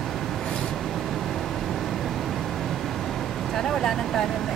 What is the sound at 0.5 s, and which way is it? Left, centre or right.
Vehicle, left.